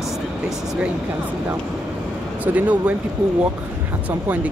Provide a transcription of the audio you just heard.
The places where you can sit down. So they know when people walk, at some point they